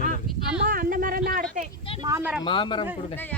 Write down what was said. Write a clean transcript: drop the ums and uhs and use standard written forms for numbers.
அம்மா அந்த மரம் தான் அடுத்து மாமரம். மாமரம் கொடுங்க.